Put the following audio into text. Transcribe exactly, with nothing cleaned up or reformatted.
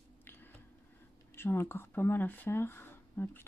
J'en ai encore pas mal à faire. On va plutôt